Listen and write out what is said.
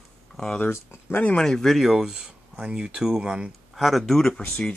There's many, many videos on YouTube on how to do the procedure.